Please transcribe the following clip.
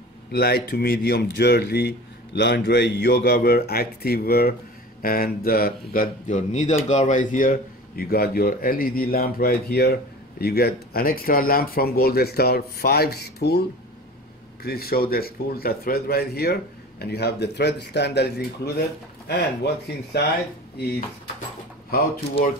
Light to medium jersey, lingerie, yoga wear, active wear, and got your needle guard right here. You got your LED lamp right here. You get an extra lamp from Goldstar, 5 spool. Please show the spool, the thread right here, and you have the thread stand that is included. And what's inside is how to work.